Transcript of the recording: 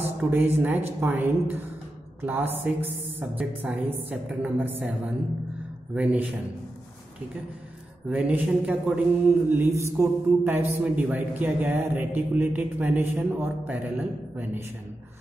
Today's next point, class 6 subject science chapter number 7 venation. ठीक है, venation के according leaves को टू types में डिवाइड किया गया है, रेटिकुलेटेड वेनेशन और पैरेलल वेनेशन।